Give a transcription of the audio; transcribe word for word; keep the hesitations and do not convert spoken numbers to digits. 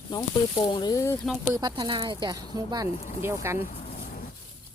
หนองปือโป่งหรือหนองปือพัฒนาจ้ะหมู่บ้านเดียวกัน